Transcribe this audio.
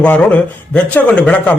வாரோடு வெச்ச கொண்டு விளக்கம்.